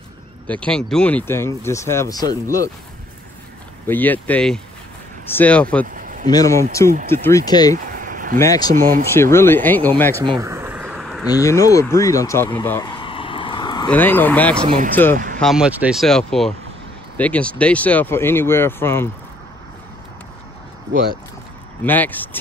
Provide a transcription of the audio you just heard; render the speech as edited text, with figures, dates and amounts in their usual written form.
that can't do anything, just have a certain look, but yet they sell for minimum 2 to 3K, maximum. Shit really ain't no maximum. And you know what breed I'm talking about. It ain't no maximum to how much they sell for. They sell for anywhere from what, max.